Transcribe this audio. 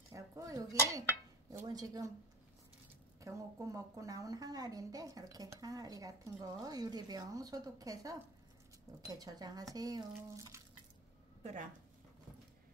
그래갖고 여기 요건 지금 경옥고 먹고 나온 항아리인데 이렇게 항아리 같은 거 유리병 소독해서 이렇게 저장하세요. 그람.